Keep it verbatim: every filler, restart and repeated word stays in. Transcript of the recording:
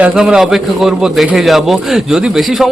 আমরা অপেক্ষা করব, দেখে যাব। যদি বেশি।